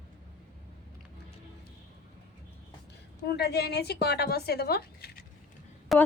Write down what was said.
উনুনটা জেনে নিয়েছি, কড়াটা বসিয়ে দেবো।